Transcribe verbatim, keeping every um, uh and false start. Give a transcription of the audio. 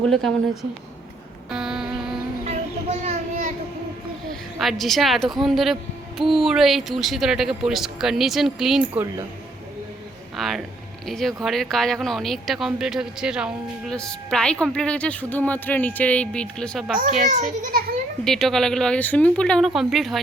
গুলো কেমন হয়েছে? আর জিশান এতক্ষণ ধরে পুরো এই তুলসী তলাটাকে পরিষ্কার neat and clean করলো। আর এই যে ঘরের কাজ এখন অনেকটা কমপ্লিট হয়ে গেছে, রঙগুলো প্রায় কমপ্লিট হয়ে গেছে, শুধুমাত্র নিচের এই বিটগুলো সব বাকি আছে, ডেটো কালারগুলো বাকি আছে। সুইমিং পুলটা এখনো কমপ্লিট হয়নি।